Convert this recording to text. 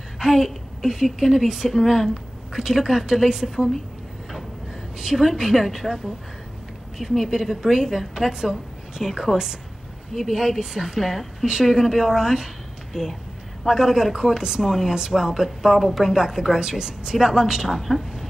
Hey, if you're going to be sitting round, could you look after Lisa for me? She won't be no trouble. Give me a bit of a breather, that's all. Yeah, of course. You behave yourself now. You sure you're going to be all right? Yeah. Well, I got to go to court this morning as well, but Bob will bring back the groceries. See you about lunchtime, huh?